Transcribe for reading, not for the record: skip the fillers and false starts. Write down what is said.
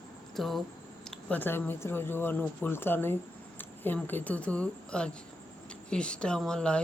તો બધા મિત્રો જોવાનું ભૂલતા નહીં. એમ કીધું હતું આજ ઇન્સ્ટામાં લાઈવ.